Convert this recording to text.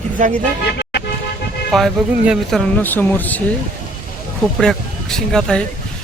किती सांगितलं? पाय बघून घ्या मित्रांनो, समोरचे खोपड्या शिंगात आहेत.